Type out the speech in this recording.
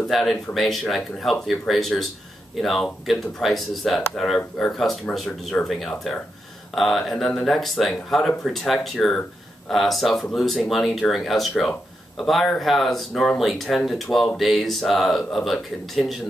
With that information, I can help the appraisers, get the prices that our customers are deserving out there. And then the next thing, how to protect yourself from losing money during escrow. A buyer has normally 10 to 12 days of a contingent.